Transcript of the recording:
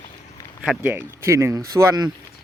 คัดแยกอีกทีหนึ่งส่วน